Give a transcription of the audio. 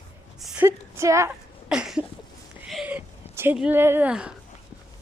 Sıkça kedileri de.